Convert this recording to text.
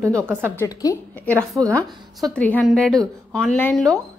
ఒక సబ్జెక్ట్కి రఫ్గా. సో 300 ఆన్లైన్లో.